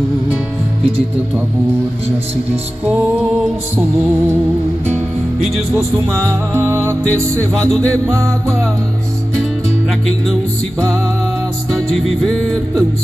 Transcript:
Que de tanto amor já se desconsolou. E desgosto mate cevado de mágoas, pra quem não se basta de viver tão.